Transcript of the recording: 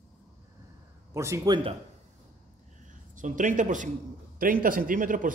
Por 50. Son 30 centímetros por